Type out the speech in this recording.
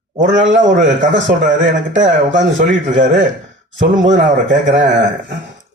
ஒரு நாள்ல ஒரு கதை சொல்கிறாரு, எனக்கிட்ட உட்காந்து சொல்லிகிட்டு இருக்காரு. சொல்லும்போது நான் அவரை கேட்குறேன்.